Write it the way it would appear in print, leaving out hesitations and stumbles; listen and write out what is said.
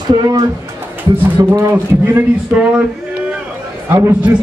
Store. This is the world's community store. I was just